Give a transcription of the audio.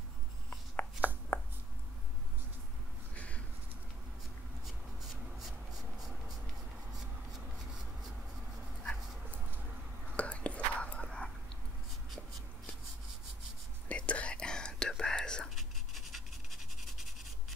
Encore une fois, vraiment, les traits de base.